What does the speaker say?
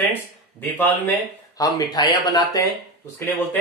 Friends, Deepawali में हम मिठाइयां बनाते हैं, उसके लिए बोलते हैं।